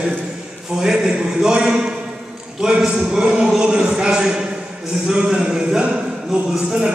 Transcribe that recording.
Фоайета и коридори, той би спокойно могъл да разкаже за историята на града, на областта на